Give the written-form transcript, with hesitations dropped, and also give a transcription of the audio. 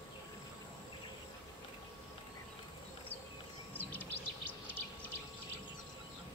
(no speech)